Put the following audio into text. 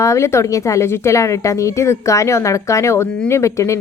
രാവിലെ തുടങ്ങിയ തലചുറ്റലാണ് കേട്ടോ. നീറ്റ് നിൽക്കാനോ നടക്കാനോ ഒന്നിനും പറ്റണില്ല.